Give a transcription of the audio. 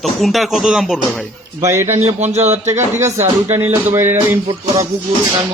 তো কোনটার কত দাম পড়বে ভাই? ভাই এটা নিলে 50,000 টাকা, ঠিক আছে। আর ওইটা নিলে তো ভাই এটা ইম্পোর্ট করা কুকুর, এটা আমি।